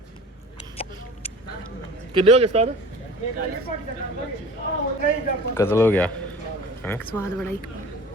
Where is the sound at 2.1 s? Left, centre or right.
Centre.